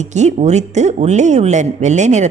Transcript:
உரித்து உள்ளே உள்ள வெள்ளை நிற.